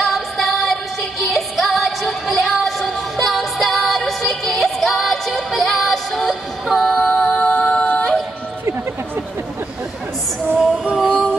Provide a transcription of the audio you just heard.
Там старушки скачут, пляшут, там старушки скачут, пляшут. Ой.